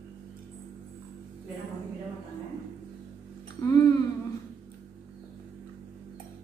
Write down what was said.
இல்லைன்னா மம்மி விட மாட்டாங்க.